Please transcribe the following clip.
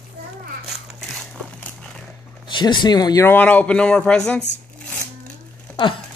She doesn't even. You don't want to open no more presents? No.